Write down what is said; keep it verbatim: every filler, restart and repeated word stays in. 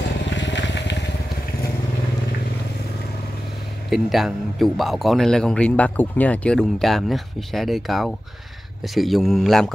Tình trạng chủ bảo con này là con rin ba cục nha, chưa đụng chạm nhá, vì xe đời cao sử dụng làm.